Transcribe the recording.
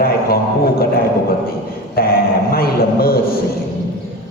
ได้ครองคู่ก็ได้ปกติ แต่ไม่ละเมิดศีล